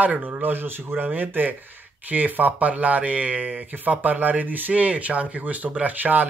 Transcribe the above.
Un orologio sicuramente che fa parlare di sé. C'è anche questo bracciale.